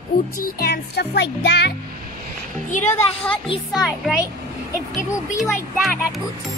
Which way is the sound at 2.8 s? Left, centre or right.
Centre.